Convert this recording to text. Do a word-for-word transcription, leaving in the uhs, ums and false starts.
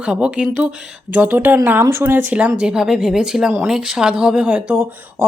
খাবো, কিন্তু যতটা নাম শুনেছিলাম, যেভাবে ভেবেছিলাম অনেক স্বাদ হবে হয়তো।